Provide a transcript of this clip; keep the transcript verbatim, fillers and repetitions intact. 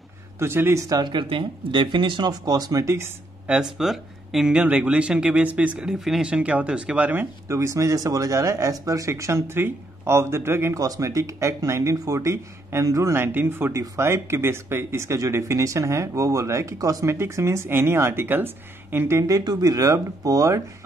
तो चलिए स्टार्ट करते हैं। Definition of cosmetics as per Indian regulation के बेस पे इसका डेफिनेशन क्या होता है उसके बारे में। तो इसमें जैसे बोला जा रहा है, as per section three of the Drug and Cosmetic Act nineteen forty and rule nineteen forty five के बेस पे इसका जो डेफिनेशन है वो बोल रहा है कि cosmetics means any articles intended to be rubbed, poured।